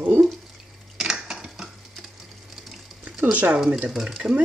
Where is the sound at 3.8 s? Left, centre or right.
Centre.